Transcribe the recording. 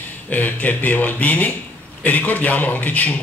Che è Peo Albini, e ricordiamo anche